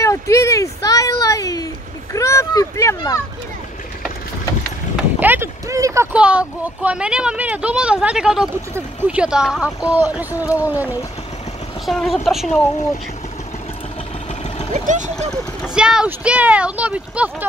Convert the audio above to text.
Отиде и сајла и крв и племна. Ето прилика кога ме нема мене дома да знаете како да пуцате во куќата, ако не сте задоволни од неј. Се ми влезе прашина во очи. Сега уште од обид повторно.